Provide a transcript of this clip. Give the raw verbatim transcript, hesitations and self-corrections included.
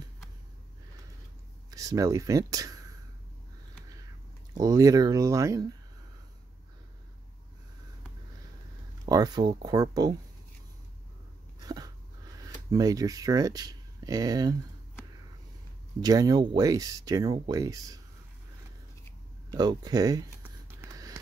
Smelly Fint. Litter Lion. Artful Corporal. Major Stretch. And General Waste. General Waste. Okay.